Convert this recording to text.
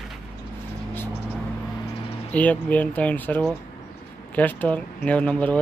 1, 2, 3 servo, kestrel 90 number.